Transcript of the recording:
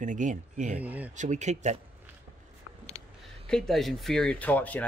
Again. Yeah. So we keep those inferior types, you know.